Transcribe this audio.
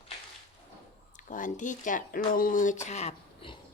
ก่อนที่จะลงมือฉาบ